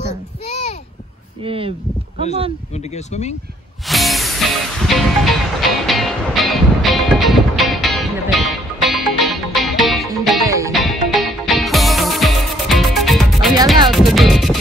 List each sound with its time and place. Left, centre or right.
1.4 s speech: centre
2.7 s speech: left
3.8 s music: centre
10.7 s music: centre
13.8 s speech: centre